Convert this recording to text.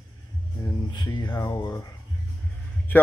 and see how